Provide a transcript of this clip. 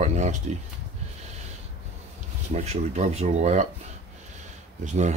Quite nasty. Just make sure the gloves are all the way up. There's no